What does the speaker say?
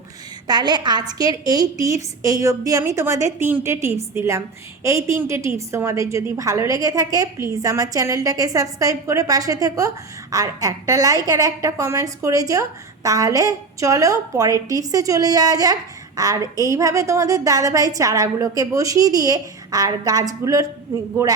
তাহলে আজকের এই টিপস এই অবধি আমি তোমাদের তিনটে টিপস দিলাম। এই তিনটে টিপস তোমাদের যদি ভালো লেগে থাকে প্লিজ আমার চ্যানেলটাকে সাবস্ক্রাইব করে পাশে থেকো, আর একটা লাইক আর একটা কমেন্টস করে যেও। তাহলে চলো পরের টিপসে চলে যাওয়া যাক। আর এইভাবে তোমাদের দাদাভাই চারাগুলোকে বসিয়ে দিয়ে আর গাছগুলোর গোড়া।